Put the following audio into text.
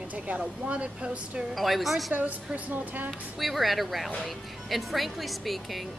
Take out a wanted poster. Oh, Aren't those personal attacks? We were at a rally, and frankly speaking,